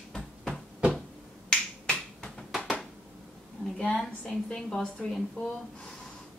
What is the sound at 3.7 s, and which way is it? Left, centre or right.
A woman's voice, centre.